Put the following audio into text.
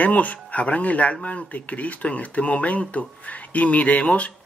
Abran el alma ante Cristo en este momento y miremos.